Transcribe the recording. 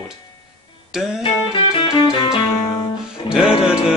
Da, da, da, da, da, da, da.